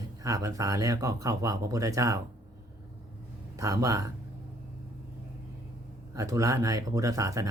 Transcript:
5 พรรษาแล้วก็เข้าเฝ้าพระพุทธเจ้า ถามว่า ธุระในพระพุทธศาสนา